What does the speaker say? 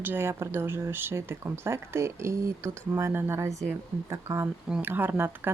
Отже, я продовжую шити комплекти, і тут в мене наразі така гарна тканина.